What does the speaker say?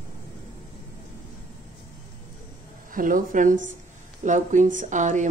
Hello friends, love queens RM.